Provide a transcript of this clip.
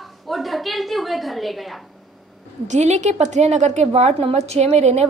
और ढकेलते हुए घर ले गया। जिले के पथरिया नगर के वार्ड नंबर 6 में रहने।